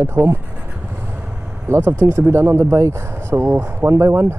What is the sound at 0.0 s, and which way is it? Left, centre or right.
Speech, right.